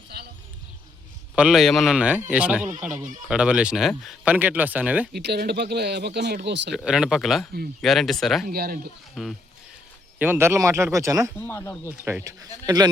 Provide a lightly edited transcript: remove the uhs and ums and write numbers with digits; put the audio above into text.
పళ్ళు ఏమన్నా ఉన్నాయా? వేసినా? కడపలు, కడపలు. కడబలు వేసినా. పనికి ఎట్లా వస్తాయి అవి? ఇట్లా రెండు పక్కల పక్కన కట్టుకొస్తాయి. రెండు పక్కల గ్యారంటీ ఇస్తారా? గ్యారెంటీ. ఏమన్నా ధరలు మాట్లాడుకోవచ్చానా? మాట్లాడుకోవచ్చు. రైట్. ఇట్లా.